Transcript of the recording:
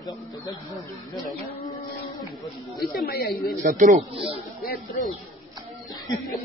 C'est trop. C'est trop.